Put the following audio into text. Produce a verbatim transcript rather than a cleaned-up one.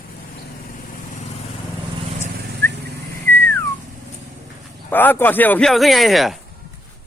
ป้ากอดเสียบเพี้ยวขึ้นไงเถอะ